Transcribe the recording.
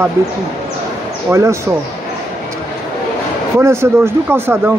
Olha só. Fornecedores do calçadão.